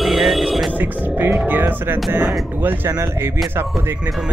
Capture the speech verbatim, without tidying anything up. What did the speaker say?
है। इसमें six speed gears रहते हैं, dual channel A B S आपको देखने को।